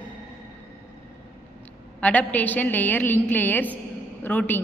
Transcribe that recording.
Adaptation layer, link layers, routing.